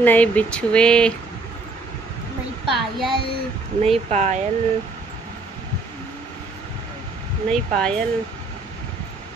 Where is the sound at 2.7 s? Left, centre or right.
Centre.